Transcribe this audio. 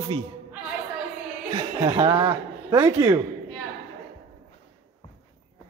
Sophie. Hi, Sophie. Thank you. Yeah.